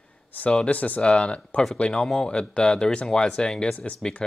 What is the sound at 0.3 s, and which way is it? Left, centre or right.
Speech, left.